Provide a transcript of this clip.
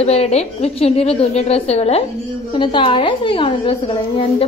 പേരുടെയും റിച്ചുവിന്റെ ഋതുവിന്റെ ഡ്രസ്സുകള്, പിന്നെ താഴെ ശ്രീകാന്തിന്റെ ഡ്രസ്സുകള്. ഞാൻ എന്റെ